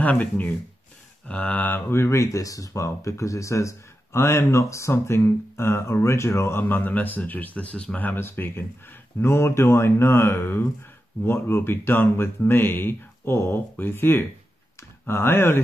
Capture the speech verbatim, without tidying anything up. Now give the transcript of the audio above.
Muhammad knew. Uh, we read this as well because it says, I am not something uh, original among the messengers. This is Muhammad speaking. Nor do I know what will be done with me or with you. Uh, I only